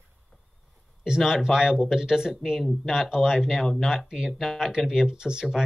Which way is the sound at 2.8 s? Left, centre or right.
Centre.